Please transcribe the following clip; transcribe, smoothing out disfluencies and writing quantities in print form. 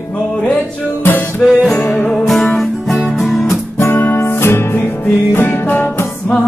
Norėčiau aš vėl sutikti rytą pas.